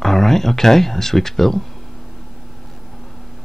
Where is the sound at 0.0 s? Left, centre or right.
Centre.